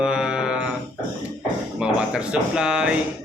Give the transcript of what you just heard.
Mga water supply.